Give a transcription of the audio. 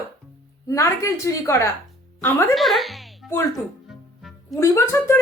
নারকেল চুরি করা। আমাদের পাড়ার পল্টু 20 বছর ধরে।